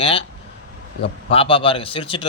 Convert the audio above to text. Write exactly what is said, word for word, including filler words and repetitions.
எங்கள் பாப்பா பாருங்கள், சிரிச்சிட்டு.